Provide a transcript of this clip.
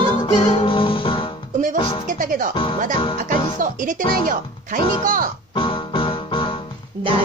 梅干しつけたけど、まだ赤じそ入れてないよ。買いに行こう。